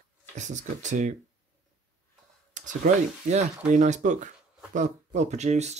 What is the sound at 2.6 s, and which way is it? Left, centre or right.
Speech, right.